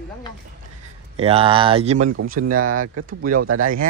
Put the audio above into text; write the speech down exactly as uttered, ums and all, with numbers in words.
Thì à, Duy Minh cũng xin à, kết thúc video tại đây ha.